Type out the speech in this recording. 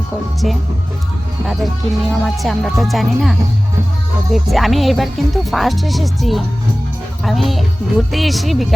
করছে, তাদের কি নিয়ম আছে আমরা তো জানি না। তো দেখছি, আমি এবার কিন্তু ফার্স্ট এসেছি। আমি ঘুরতে এসেছি।